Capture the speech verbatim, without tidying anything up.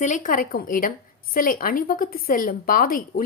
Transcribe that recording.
சிலை கரைக்கும் இடம், சிலை அணிவகுத்து செல்லும் பாதை.